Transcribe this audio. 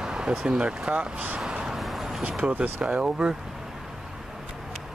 I seen the cops just pulled this guy over.